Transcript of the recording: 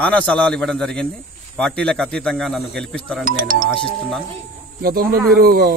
చాలా సలహాలు ఇవ్వడం జరిగింది. పార్టీలకు అతీతంగా నన్ను గెలిపిస్తారని నేను ఆశిస్తున్నాను. గతంలో మీరు